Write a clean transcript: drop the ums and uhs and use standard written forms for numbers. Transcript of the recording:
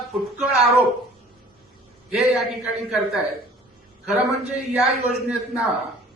फुटकळ आरोप हे या ठिकाणी करतायत. खरं म्हणजे या योजनेतना.